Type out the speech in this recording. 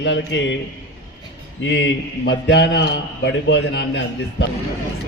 పిల్లలకి ఈ మధ్యాహ్న బడి భోజనాన్ని అందిస్తారు.